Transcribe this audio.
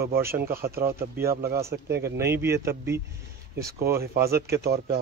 Abortion का ख़तरा हो तब भी आप लगा सकते हैं, अगर नहीं भी है तब भी इसको हिफाजत के तौर पे।